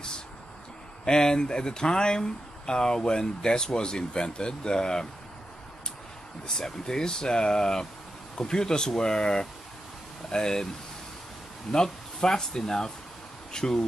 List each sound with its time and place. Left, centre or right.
1.0 s speech: centre
6.4 s speech: centre
11.7 s speech: centre